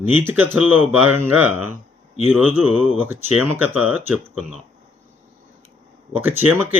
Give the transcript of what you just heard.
నీతి కథల్లో భాగంగా ఈరోజు ఒక చీమ కథ చెప్పుకుందాం. ఒక చీమకి.